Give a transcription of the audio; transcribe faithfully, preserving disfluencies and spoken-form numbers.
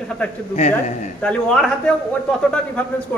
সাতাশটা দুধ দেয়, হ্যাঁ, হ্যাঁ, হ্যাঁ। তাহলে ওর হাতে ও ততটা ডিফারেন্স।